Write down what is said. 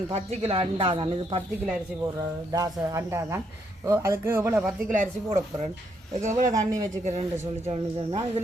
10 kilo அண்டா தான் இது. 10 கிலோ அரிசி போடுற தாச அண்டா தான். அதுக்கு எவ்வளோ 10 கிலோ அரிசி போட போகிறேன். இதுக்கு எவ்வளோ தண்ணி வச்சுக்கிறேன்னு சொல்லி சொன்னால் இதில்.